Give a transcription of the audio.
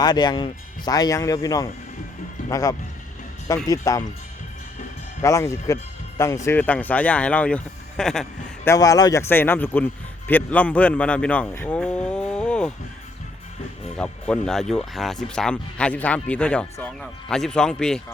าแดงสายหยังเดี๋ยวพี่น้องนะครับ ต้องติดตามกำลังสิขึ้นตั้งซื้อตั้งสายาให้เราอยู่ แต่ว่าเราอยากใส่นามสกุลเพชรลำเพิ่นมานะพี่น้อง โอ้นี่ครับคนอายุ53 53 ปีตัวเจ้า สองครับ 52 ปี